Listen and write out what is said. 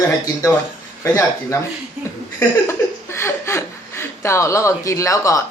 ให้กินแต่ว่าไปญาติกินน้ำ เจ้าแล้วก็กินแล้วก็